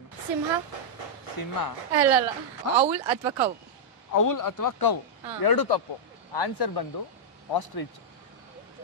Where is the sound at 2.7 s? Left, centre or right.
Centre.